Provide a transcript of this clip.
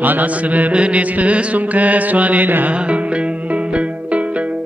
አላስብም እኔስ ፍጹም ከሷ ሌላ።